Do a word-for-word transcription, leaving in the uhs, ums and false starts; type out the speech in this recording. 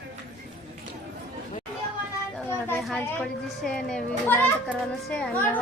તો હવે હાંજ પડી જશે અને વિડીયો અંત કરવાનો છે અને.